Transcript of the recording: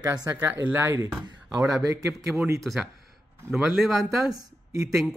Acá saca el aire. Ahora ve qué bonito, o sea, nomás levantas y te